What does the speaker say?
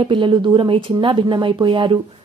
పిల్లలు దూరమై చిన్నాభిన్నమైపోయారు.